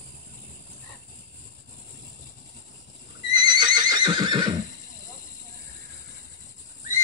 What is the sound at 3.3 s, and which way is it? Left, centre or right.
Neigh, centre.